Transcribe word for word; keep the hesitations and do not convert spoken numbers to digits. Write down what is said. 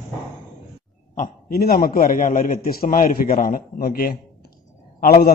ആ ഇനി നമുക്ക് വരയ്ക്കാനുള്ള ഒരു വ്യത്യസ്തമായ ഒരു ഫിഗറാണ്. നോക്കിയേ, അളവ്.